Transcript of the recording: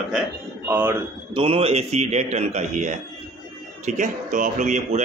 है और दोनों एसी 1.5 टन का ही है, ठीक है। तो आप लोग ये पूरा।